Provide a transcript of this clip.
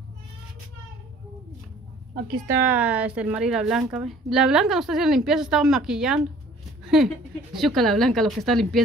Aquí está el marido de la Blanca, ¿ve? La Blanca no está haciendo limpieza, estaba maquillando. Chuca la Blanca lo que está limpieza.